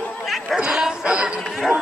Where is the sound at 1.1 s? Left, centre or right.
Centre.